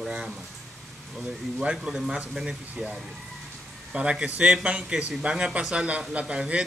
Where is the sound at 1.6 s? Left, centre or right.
Centre.